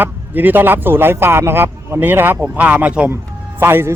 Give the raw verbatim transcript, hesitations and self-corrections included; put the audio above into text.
ยินดีต้อนรับสู่ไลฟ์ฟาร์มนะครับ วันนี้นะครับผมพามาชมไฟ.